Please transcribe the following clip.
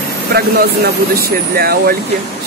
Прогнозы на будущее для Ольги.